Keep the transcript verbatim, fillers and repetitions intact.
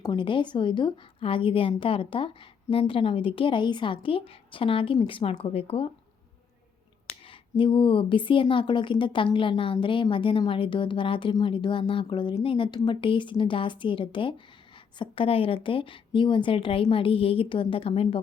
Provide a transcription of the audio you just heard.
ಕೊಂಡಿದೆ. ಸೊ ಇದು ಆಗಿದೆ ಅಂತ ಅರ್ಥ. ನಂತರ ನಾವು ಇದಕ್ಕೆ ರೈಸ್ ಹಾಕಿ ಚೆನ್ನಾಗಿ ಮಿಕ್ಸ್ ಮಾಡ್ಕೋಬೇಕು. ನೀವು ಬಿಸಿ ಅನ್ನ ಹಾಕೊಳ್ಳೋಕ್ಕಿಂತ ತಂಗ್ಳನ್ನ, ಅಂದರೆ ಮಧ್ಯಾಹ್ನ ಮಾಡಿದ್ದು ಅಥವಾ ರಾತ್ರಿ ಮಾಡಿದ್ದು ಅನ್ನ ಹಾಕೊಳ್ಳೋದ್ರಿಂದ ಇನ್ನೂ ತುಂಬ ಟೇಸ್ಟ್ ಇನ್ನೂ ಜಾಸ್ತಿ ಇರುತ್ತೆ, ಸಕ್ಕತ್ತಾಗಿರುತ್ತೆ. ನೀವು ಒಂದ್ಸಲ ಟ್ರೈ ಮಾಡಿ ಹೇಗಿತ್ತು ಅಂತ ಕಮೆಂಟ್ ಬಾಕ್ಸ್.